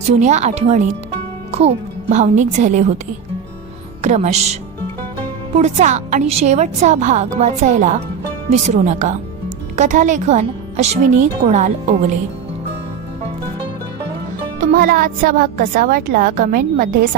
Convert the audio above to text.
जुन्या आठवणीत खूप भावनिक झाले होते. क्रमश पुढचा आणि शेवटचा भाग वाचायला विसरू नका. कथालेखन अश्विनी कुणाल ओगले. तुम्हाला आजचा भाग कसा वाटला कमेंटमध्ये.